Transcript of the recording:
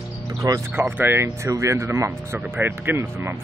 Because the cut-off date ain't till the end of the month, because I get paid at the beginning of the month.